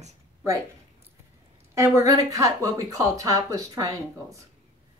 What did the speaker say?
Right. And we're going to cut what we call topless triangles.